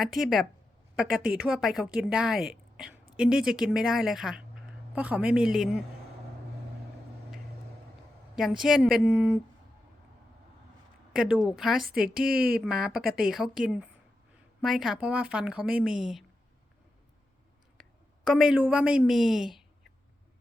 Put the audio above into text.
ที่แบบปกติทั่วไปเขากินได้ อินดี้จะกินไม่ได้เลยค่ะ เพราะเขาไม่มีลิ้น อย่างเช่นเป็นกระดูกพลาสติกที่หมาปกติเขากิน ไม่ค่ะ เพราะว่าฟันเขาไม่มี ก็ไม่รู้ว่าไม่มี